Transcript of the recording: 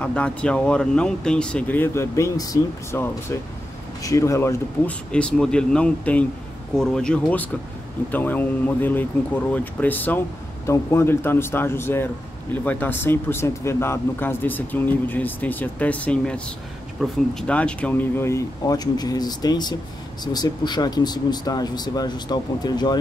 A data e a hora não tem segredo, é bem simples, ó, você tira o relógio do pulso. Esse modelo não tem coroa de rosca, então é um modelo aí com coroa de pressão. Então quando ele está no estágio zero, ele vai estar 100% vedado. No caso desse aqui, um nível de resistência até 100 metros de profundidade, que é um nível aí ótimo de resistência. Se você puxar aqui no segundo estágio, você vai ajustar o ponteiro de hora.